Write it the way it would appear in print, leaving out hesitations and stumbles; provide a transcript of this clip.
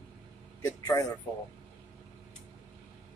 Get the trailer full.